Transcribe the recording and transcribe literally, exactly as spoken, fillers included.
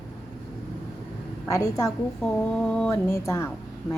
สวัสดีเจ้ากู้คนนี่เจ้าแม่